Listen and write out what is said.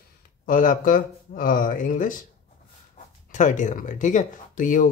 और आपका English 30 number, ठीक है। तो ये हो।